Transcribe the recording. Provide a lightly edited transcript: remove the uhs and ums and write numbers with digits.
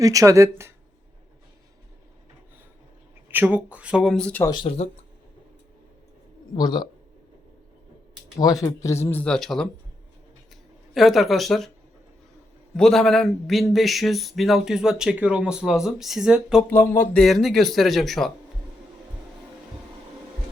3 adet çubuk sobamızı çalıştırdık. Burada Wi-Fi prizimizi de açalım. Evet arkadaşlar. Bu da hemen hemen 1500-1600 watt çekiyor olması lazım. Size toplam watt değerini göstereceğim şu an.